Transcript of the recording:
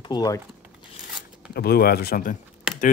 Pull like a blue eyes or something.